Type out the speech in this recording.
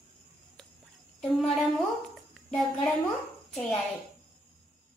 తుమ్మడము, దగ్గడము చేయాలి.